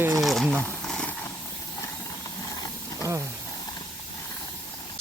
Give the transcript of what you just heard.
없나? 아.